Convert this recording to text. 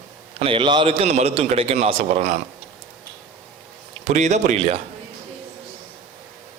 ஆனால் எல்லாருக்கும் இந்த மருத்துவம் கிடைக்கும்னு ஆசைப்பட்றேன் நான். புரியுதா புரியலையா?